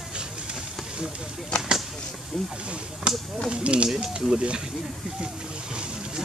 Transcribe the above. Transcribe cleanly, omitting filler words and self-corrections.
ជួតទៀត។